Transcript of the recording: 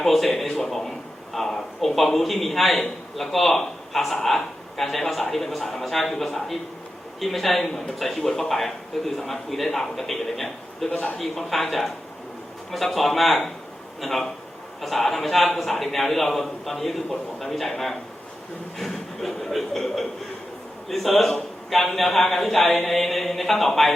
Process ในส่วนขององค์ความรู้ที่มีให้ แล้วก็ภาษาการใช้ภาษาที่เป็นภาษาธรรมชาติคือภาษาที่ไม่ใช่เหมือนกับใส่ keyword เข้าไปอะก็คือสามารถคุยได้ตามปกติอะไรเงี้ยด้วยภาษาที่ค่อนข้างจะ ไม่ซับซ้อนมากนะครับ ภาษาธรรมชาติภาษาเด็กแนวที่เราตอนนี้ก็คือปวดหัวการวิจัยมาก Research การแนวทางการวิจัยในขั้นต่อไป